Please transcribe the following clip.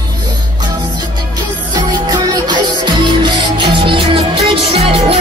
Catch me in the fridge, right.